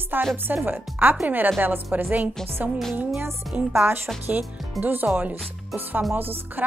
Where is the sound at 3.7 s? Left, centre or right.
Right.